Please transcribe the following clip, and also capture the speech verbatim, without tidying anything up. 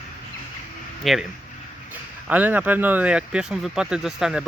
Nie wiem. Ale na pewno jak pierwszą wypłatę dostanę, bo